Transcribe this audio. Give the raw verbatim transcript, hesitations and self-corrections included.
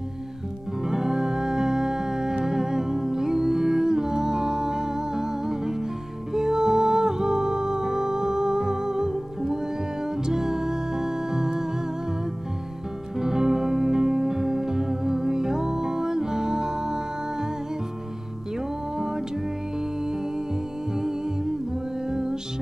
When you love, your hope will dare. Through your life, your dream will shine.